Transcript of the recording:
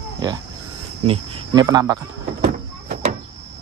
Ya. Ini penampakan.